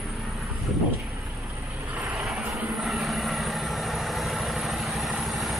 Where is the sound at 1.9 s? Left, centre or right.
Right.